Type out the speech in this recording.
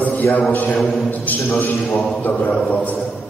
Rozwijało się i przynosiło dobre owoce.